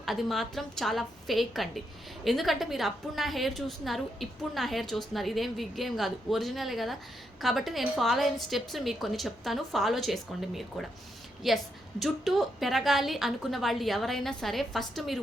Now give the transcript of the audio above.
అది మాత్రం చాలా ఫేక్ అండి. ఎందుకంటే మీరు అప్పుడు నా హెయిర్ చూస్తున్నారు, ఇప్పుడు నా హెయిర్ చూస్తున్నారు, ఇదేం విగ్ ఏం కాదు, ఒరిజినలే కదా. కాబట్టి నేను ఫాలో అయిన స్టెప్స్ మీకు కొన్ని చెప్తాను, ఫాలో చేసుకోండి మీరు కూడా. ఎస్, జుట్టు పెరగాలి అనుకున్న వాళ్ళు ఎవరైనా సరే ఫస్ట్ మీరు